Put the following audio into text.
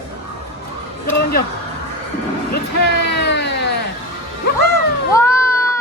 끌어당겨. 그렇지. 와!